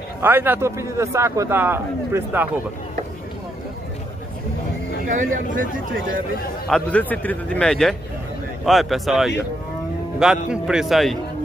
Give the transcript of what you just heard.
Aí na tua pedida, sabe quanto tá o preço da arroba? Ele é 230, né? A 230 de média, é? Olha, pessoal, aí, ó. Gado com preço aí.